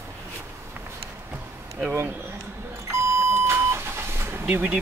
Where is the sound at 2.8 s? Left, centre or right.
Right.